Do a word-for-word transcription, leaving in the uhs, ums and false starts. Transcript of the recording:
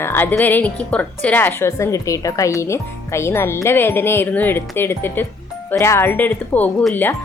അതുവരെ എനിക്ക് കുറച്ചൊരു ആശ്വാസം കിട്ടി കേട്ടോ കയ്യിന്. കൈ നല്ല വേദനയായിരുന്നു. എടുത്ത് എടുത്തിട്ട് ഒരാളുടെ അടുത്ത് പോകില്ല.